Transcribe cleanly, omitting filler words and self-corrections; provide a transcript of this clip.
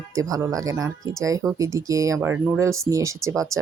ভালো লাগে না আর কি। যাই হোক, এদিকে আবার নুডলস নিয়ে এসেছে বাচ্চা।